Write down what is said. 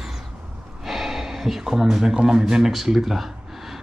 Έχει ακόμα 0,06 λίτρα.